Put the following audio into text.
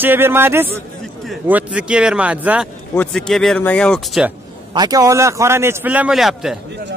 Bermadingiz? 32 ga bermadingiz, ha? 32 ga berilmagan ho'kizcha. Aka, ola qora nechi puldan bo'lyapti?